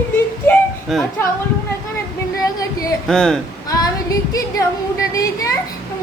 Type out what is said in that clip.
লিখছি আর ছাগলগুলো এখানে বেঁধে রেখেছে। হ্যাঁ। আর আমি লিখছি, জামুটা দিয়েছে।